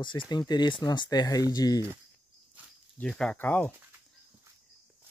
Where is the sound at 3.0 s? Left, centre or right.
Centre.